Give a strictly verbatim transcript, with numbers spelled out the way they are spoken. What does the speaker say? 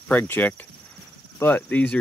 preg checked. But these are